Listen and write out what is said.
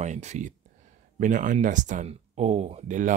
Point fi it. Mi nuh understand how di law.